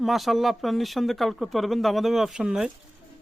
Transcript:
মাশাআল্লাহ, আপনারা নিঃসন্দেহে কালেক্ট করতে পারবেন, দামাদামি অপশন নাই।